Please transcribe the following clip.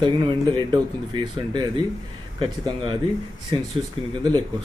తగిన వెంటనే రెడ్ అవుతుంది ఫేస్ అంటే అది ఖచ్చితంగా అది సెన్సిటివ్ స్కిన్ కింద లెక్క వస్తుంది.